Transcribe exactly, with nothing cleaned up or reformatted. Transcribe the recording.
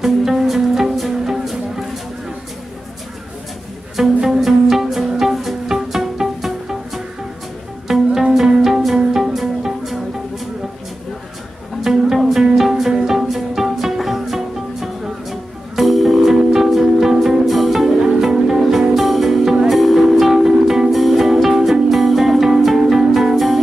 (no speech)